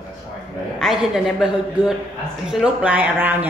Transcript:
I think the neighborhood good. It look like around.